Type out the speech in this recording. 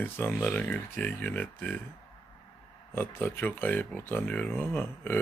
İnsanların ülkeyi yönettiği, hatta çok ayıp, utanıyorum ama.